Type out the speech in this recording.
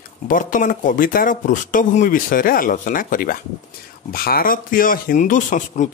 ବର୍ତ୍ତମାନ କବିତାର ପୃଷ୍ଠଭୂମି ବିଷୟରେ ଆଲୋଚନା କରିବା। ଭାରତୀୟ ହିନ୍ଦୁ ସଂସ୍କୃତି।